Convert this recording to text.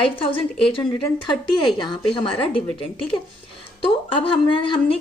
5830 है यहाँ पे हमारा डिविडेंड, ठीक है। तो अब हमने